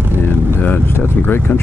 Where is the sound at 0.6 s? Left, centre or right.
Left.